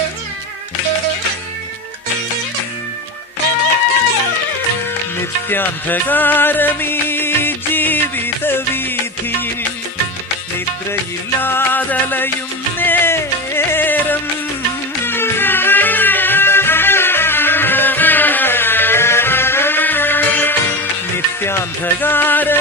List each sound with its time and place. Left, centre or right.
5.5 s music: left
11.3 s music: left
22.0 s music: left